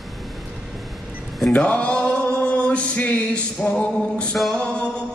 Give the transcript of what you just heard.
And oh, she spoke so.